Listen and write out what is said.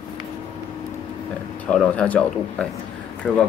哎，调整一下角度，哎，这个。